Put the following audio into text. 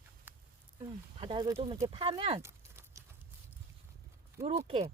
바닥을 좀 이렇게 파면 요렇게.